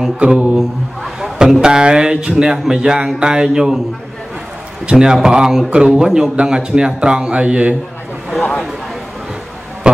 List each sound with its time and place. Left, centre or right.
0.2 s a man's voice: centre
4.8 s a man's voice: centre
9.8 s a sound: centre